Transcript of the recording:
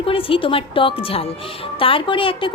করেছি তোমার টক ঝাল। তারপরে একটা।